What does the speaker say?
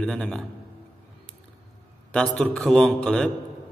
Yerda nima? Dastur klon qilib.